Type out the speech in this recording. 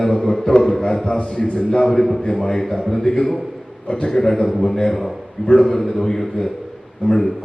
ഒറ്റ വാക്കിൽ കാരിത്താസ് എല്ലാവരെയും പ്രത്യേകമായിട്ട് അഭിനന്ദിക്കുന്നു. ഒറ്റക്കെട്ടായിട്ട് നമുക്ക് മുന്നേറണം. ഇവിടെ വരുന്ന രോഗികൾക്ക് നമ്മൾ.